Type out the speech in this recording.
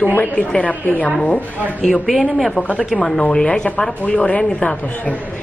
Τη θεραπεία μου, η οποία είναι με αβοκάτο και μανόλια για πάρα πολύ ωραία ενυδάτωση.